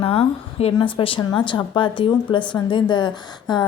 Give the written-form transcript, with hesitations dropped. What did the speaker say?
என்ன ஸ்பெஷல்னால் சப்பாத்தியும் ப்ளஸ் வந்து இந்த.